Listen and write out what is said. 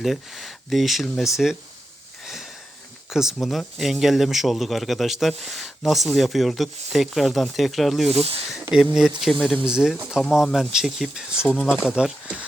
Değişilmesi kısmını engellemiş olduk arkadaşlar. Nasıl yapıyorduk? Tekrardan tekrarlıyorum. Emniyet kemerimizi tamamen çekip sonuna kadar.